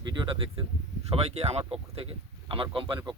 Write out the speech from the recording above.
ভিডিওটা দেখছেন সবাইকে আমার পক্ষ থেকে, আমার কোম্পানির পক্ষ।